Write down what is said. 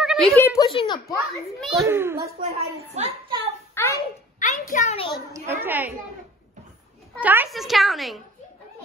You keep pushing the button. Let's play hide and seek. What the? I'm counting. Okay. Dice is counting.